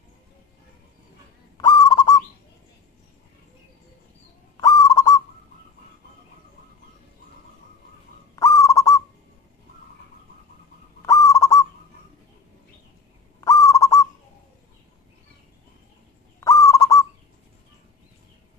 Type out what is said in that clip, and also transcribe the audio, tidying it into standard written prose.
(no speech)